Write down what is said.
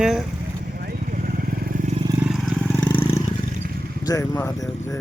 જય મહાદેવ, જય.